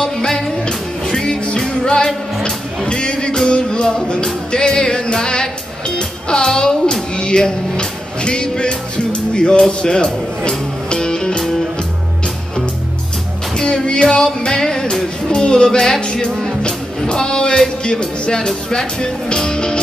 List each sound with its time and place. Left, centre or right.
0.0 s music: centre
13.7 s music: left
15.4 s speech: left